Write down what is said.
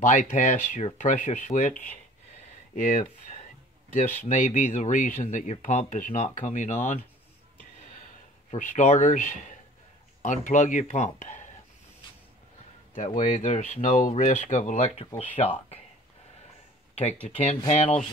Bypass your pressure switch if this may be the reason that your pump is not coming on. For starters, unplug your pump. That way there's no risk of electrical shock. Take the 10 panels